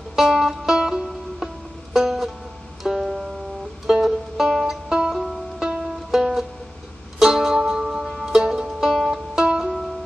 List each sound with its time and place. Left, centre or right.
0.1 s music: centre
4.8 s music: centre
9.1 s music: centre
9.6 s music: centre